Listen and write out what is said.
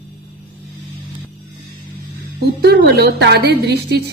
উত্তর হলো, তাদের দৃষ্টি।